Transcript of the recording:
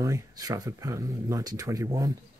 Stratford pattern, 1921.